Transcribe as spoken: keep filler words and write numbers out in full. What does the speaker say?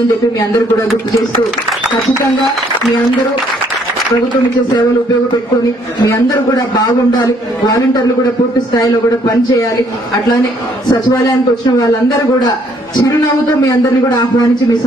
చెప్పి మీ అందరూ కూడా గుర్తు చేస్తూ, ఖచ్చితంగా మీ అందరూ ప్రభుత్వం ఇచ్చే సేవలు ఉపయోగపెట్టుకొని మీ అందరూ కూడా బాగుండాలి. వాలంటీర్లు కూడా పూర్తి స్థాయిలో కూడా పనిచేయాలి. అట్లానే సచివాలయానికి వచ్చిన వాళ్ళందరూ కూడా చిరునవ్వుతో మీ అందరినీ కూడా ఆహ్వానించి మీ.